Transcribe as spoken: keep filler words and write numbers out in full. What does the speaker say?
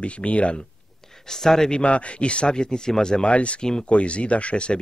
Bih miran. S carevima i savjetnicima zemaljskim koji zidaše sebi.